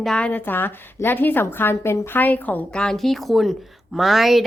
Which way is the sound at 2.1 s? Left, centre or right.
Left.